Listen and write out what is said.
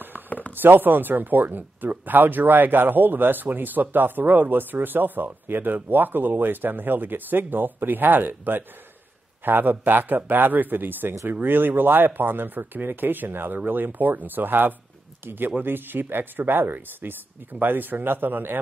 Cell phones are important. How Jeriah got a hold of us when he slipped off the road was through a cell phone. He had to walk a little ways down the hill to get signal, but he had it. But have a backup battery for these things. We really rely upon them for communication now. They're really important. So you get one of these cheap extra batteries. You can buy these for nothing on